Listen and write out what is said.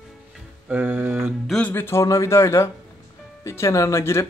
Düz bir tornavidayla bir kenarına girip